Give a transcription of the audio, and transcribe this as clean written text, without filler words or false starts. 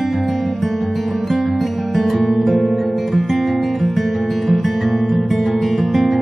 (no speech)